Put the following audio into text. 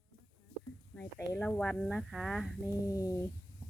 ในแต่ละวันนะคะ นี่